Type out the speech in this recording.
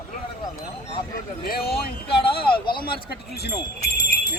మేము ఇంటికాడ వల మార్చి కట్టి చూసినాం.